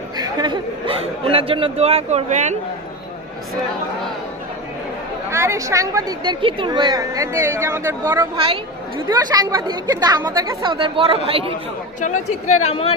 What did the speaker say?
ওনার জন্য দোয়া করবেন। আরে সাংবাদিকদের কি তুলবো, এই যে আমাদের বড় ভাই, যদিও সাংবাদিক কিন্তু আমাদের কাছে আমাদের বড় ভাই। চলচ্চিত্রের আমার।